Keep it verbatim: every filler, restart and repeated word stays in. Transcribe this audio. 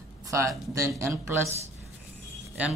five, then n plus n.